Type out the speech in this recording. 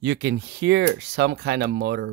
You can hear some kind of motor